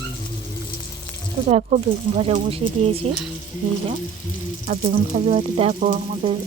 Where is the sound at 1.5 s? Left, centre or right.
Right.